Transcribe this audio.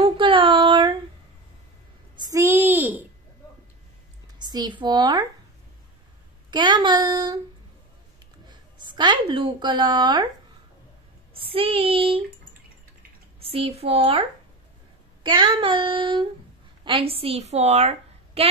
Color. C. C for camel. Sky blue color. C. C for camel. And C for